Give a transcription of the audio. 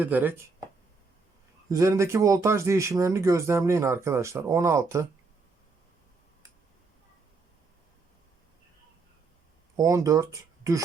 Ederek üzerindeki voltaj değişimlerini gözlemleyin arkadaşlar. 16, 14 düştü.